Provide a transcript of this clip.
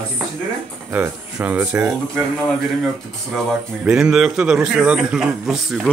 Takipçilerim Evet, şu anda olduklarından haberim yoktu, kusura bakmayın. Benim de yoktu da Rusya'dan.